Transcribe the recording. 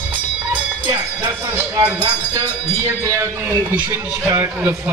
Ja, das, was ich gerade sagte, hier werden Geschwindigkeiten gefahren.